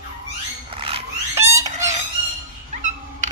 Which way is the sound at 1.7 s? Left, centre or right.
Right.